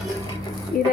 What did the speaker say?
ఈ.